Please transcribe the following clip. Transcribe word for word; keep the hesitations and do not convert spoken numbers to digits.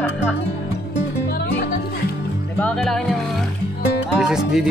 Baka kailangan yung This is Didi.